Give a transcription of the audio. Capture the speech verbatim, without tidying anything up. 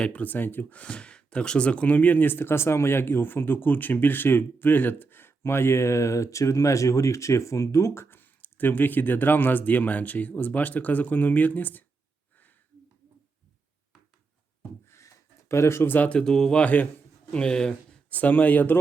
п'ять процентів. Так що закономірність така сама, як і у фундуку. Чим більший вигляд має чи ведмежий горіх, чи фундук, тим вихід ядра в нас є менший. Ось бачите, яка закономірність. Тепер, якщо взяти до уваги е, саме ядро,